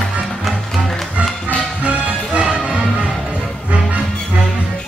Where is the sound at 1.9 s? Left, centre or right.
Right.